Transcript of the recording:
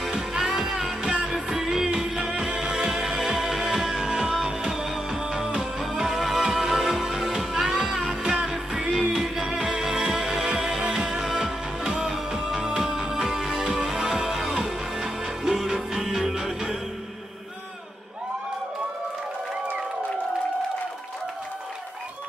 I got a feeling. I got a feeling. What a feeling.